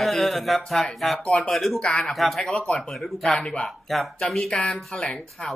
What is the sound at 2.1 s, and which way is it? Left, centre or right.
Speech, centre.